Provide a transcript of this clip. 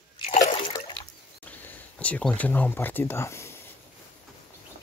Ce continuăm partida.